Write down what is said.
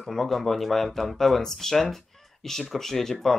Pomogą, bo oni mają tam pełen sprzęt i szybko przyjedzie pomoc.